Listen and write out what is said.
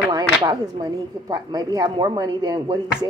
Lying about his money. He could maybe have more money than what he said.